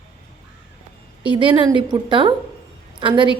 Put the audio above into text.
ఇదేనండి పుట్ట. అందరు.